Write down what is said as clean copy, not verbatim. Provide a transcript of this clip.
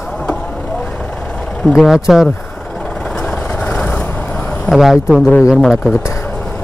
ಗ್ರಾಚಾರ್ ಅದಾಯಿತು ಅಂದರೆ ಏನು ಮಾಡೋಕ್ಕಾಗುತ್ತೆ.